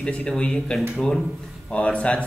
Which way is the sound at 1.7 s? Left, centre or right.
Centre.